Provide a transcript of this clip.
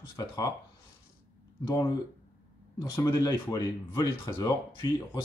Fatras. Dans ce modèle-là, il faut aller voler le trésor, puis